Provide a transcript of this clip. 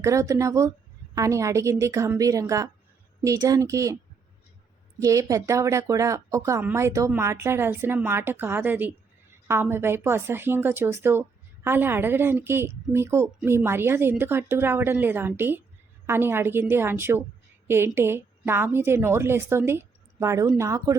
దగ్గరవుతున్నావు అని అడిగింది గంభీరంగా. నిజానికి ఏ పెద్దావిడ కూడా ఒక అమ్మాయితో మాట్లాడాల్సిన మాట కాదది. ఆమె వైపు అసహ్యంగా చూస్తూ, అలా అడగడానికి మీకు మీ మర్యాద ఎందుకు అడ్డు రావడం లేదా ఆంటీ అని అడిగింది అంశు. ఏంటే నా మీదే నోరులేస్తోంది? వాడు నా కొడుకు.